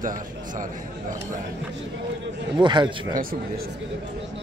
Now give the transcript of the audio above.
دار صالح. محال تشبع.